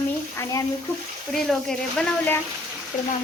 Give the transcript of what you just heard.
आणि आम्ही खूप रील वगैरे बनवल्या. तर मग.